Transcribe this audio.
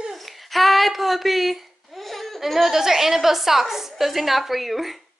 Hi, puppy. No, those are Annabelle's socks. Those are not for you.